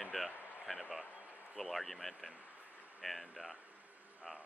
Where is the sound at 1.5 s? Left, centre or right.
Centre.